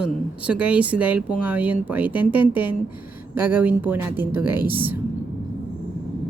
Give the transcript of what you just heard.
So guys, dahil po ngayon po ay 10-10-10, gagawin po natin to guys.